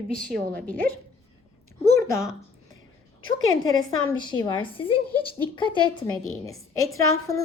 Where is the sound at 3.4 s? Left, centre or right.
Left.